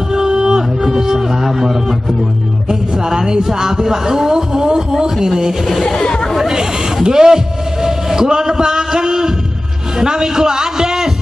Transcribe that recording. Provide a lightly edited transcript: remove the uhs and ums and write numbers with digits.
Waalaikumsalam warahmatullahi wabarakatuh. Suarane iso apik, Pak. Ngene. Nggih. Kula nepangaken nami kula Andes.